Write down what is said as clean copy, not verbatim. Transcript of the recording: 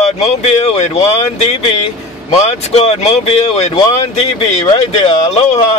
Mobile with 1 dB. Mod Squad Mobile with 1 dB right there. Aloha.